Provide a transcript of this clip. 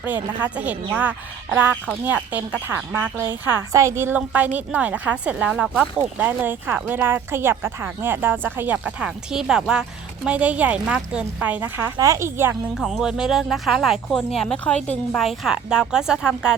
ปลี่ยนนะคะ จะเห็นว่ารากเขาเนี่ยเต็มกระถางมากเลยค่ะ ใส่ดินลงไปนิดหน่อยนะคะ เสร็จแล้วเราก็ปลูกได้เลยค่ะ เวลาขยับกระถางเนี่ยเราจะขยับกระถางที่แบบว่าไม่ได้ใหญ่มากเกินไปนะคะ และอีกอย่างหนึ่งของรวยไม่เลิกนะคะ หลายคนเนี่ยไม่ค่อยดึงใบค่ะ ดาวก็จะทำการ